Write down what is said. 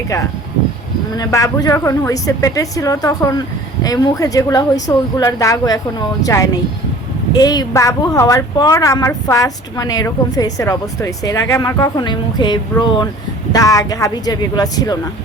মানে বাবু যখন হইছে পেটে ছিল তখন এই মুখে যেগুলো হয়েছে ওইগুলার দাগও এখনো যায় নাই। এই বাবু হওয়ার পর আমার ফার্স্ট মানে এরকম ফেসের অবস্থা হয়েছে। এর আগে আমার কখনোই মুখে ব্রণ, দাগ, হাবিজাবি এগুলো ছিল না।